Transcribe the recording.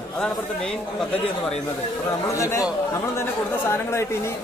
അതാണ് ഇവിടുത്തെ മെയിൻ പദ്ധതി എന്ന് പറയുന്നത്. അപ്പോൾ നമ്മളും തന്നെ കൊടുത്ത സാധനങ്ങളായിട്ട് ഇനി.